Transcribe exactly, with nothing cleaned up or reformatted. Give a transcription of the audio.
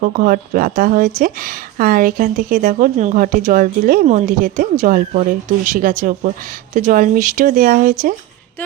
ঘট পাতা হয়েছে। আর এখান থেকে দেখো ঘটে জল দিলে মন্দিরেতে জল পড়ে তুলসী গাছের ওপর। তো জল মিষ্টিও দেওয়া হয়েছে। তো।